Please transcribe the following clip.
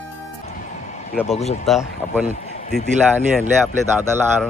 इकडे बघू शकता आपण दीदीला आणि आणले आपल्या दादाला.